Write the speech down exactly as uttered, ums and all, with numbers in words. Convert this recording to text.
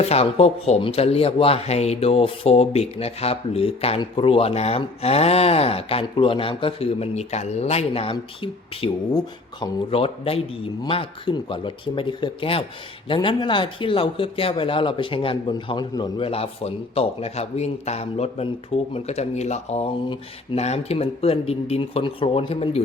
ภาษาของพวกผมจะเรียกว่า hydrophobic นะครับ หรือการกลัวน้ำอ่าการกลัวน้ำก็คือมันมีการไล่น้ำที่ผิวของรถได้ดีมากขึ้นกว่ารถที่ไม่ได้เคลือบแก้ว ดังนั้นเวลาที่เราเคลือบแก้วไปแล้วเราไปใช้งานบนท้องถนนเวลาฝนตกนะครับ วิ่งตามรถบรรทุกมันก็จะมีละอองน้ำที่มันเปื้อนดินดินโคลนโคลนที่มันอยู่